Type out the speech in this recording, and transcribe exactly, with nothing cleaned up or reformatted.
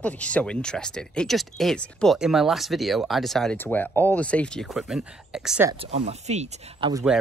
Bloody so interesting. It just is. But in my last video, I decided to wear all the safety equipment, except on my feet, I was wearing